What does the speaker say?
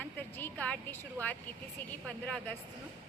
ترجیح کارڈ دی شروعات کیتی سیگی 15 اگست نوں۔